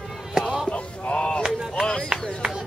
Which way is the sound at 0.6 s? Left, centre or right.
Left.